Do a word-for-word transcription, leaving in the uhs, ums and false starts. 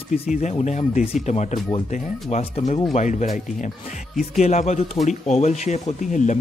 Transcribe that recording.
Species हैं उन्हें हम देसी टमाटर बोलते हैं, वास्तव में वो वाइल्ड वैरायटी हैं। इसके अलावा जो थोड़ी ओवल शेप होती है, लंबी।